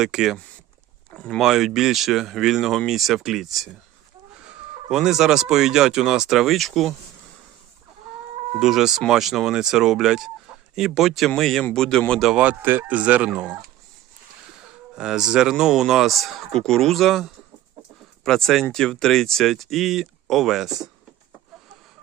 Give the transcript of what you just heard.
Мають більше вільного місця в клітці. Вони зараз поїдять у нас травичку. Дуже смачно вони це роблять. І потім ми їм будемо давати зерно. Зерно у нас кукуруза процентів 30 і овес.